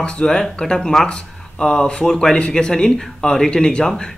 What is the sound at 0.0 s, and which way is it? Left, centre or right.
Speech, centre.